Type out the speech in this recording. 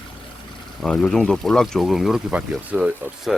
요 정도 볼락 조금 요렇게 밖에 없어요.